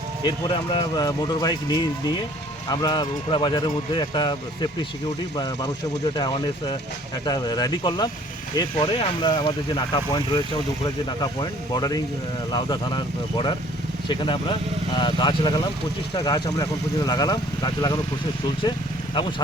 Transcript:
এরপরে আমরা motor bike নিয়ে নিয়ে আমরা উখড়া বাজারের মধ্যে একটা সেফটি সিকিউরিটি, মানুষের মধ্যে একটা অ্যাওয়ারনেস, একটা র্যালি করলাম। এরপরে আমরা আমাদের যে নাকা পয়েন্ট রয়েছে, আমাদের উখড়া যে নাকা পয়েন্ট বর্ডারিং লাউদা থানার বর্ডার, সেখানে আমরা গাছ লাগালাম। 25টা গাছ আমরা এখন পর্যন্ত লাগালাম। গাছ লাগানোর প্রসেস চলছে এবং।